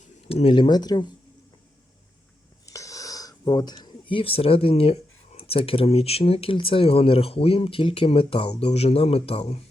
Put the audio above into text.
мм. От. І всередині це керамічне кільце, його не рахуємо, тільки метал, довжина металу.